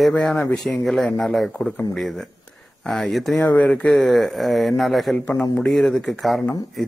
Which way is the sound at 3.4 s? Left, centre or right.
Centre.